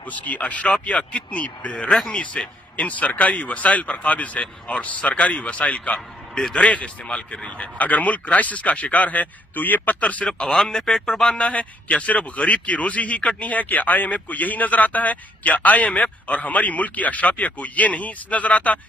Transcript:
उसकी अशराफिया कितनी बेरहमी से इन सरकारी वसाइल पर काबिज है और सरकारी वसाइल का बेदरेग इस्तेमाल कर रही है। अगर मुल्क क्राइसिस का शिकार है तो ये पत्थर सिर्फ अवाम ने पेट पर बांधना है? क्या सिर्फ गरीब की रोजी ही कटनी है? क्या IMF को यही नजर आता है? क्या IMF और हमारी मुल्क की अशराफिया को ये नहीं नजर आता?